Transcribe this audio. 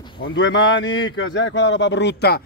Con due mani, cos'è quella roba brutta?